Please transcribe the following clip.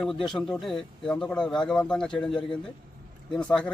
ఉద్దేశంతో ఇదంతా కూడా వేగవంతంగా చేయడం జరిగింది. దీన్ని.